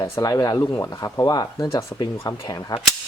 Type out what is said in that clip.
สไลด์เวลาลูกหมดนะครับ เพราะว่าเนื่องจากสปริงมีความแข็งนะครับ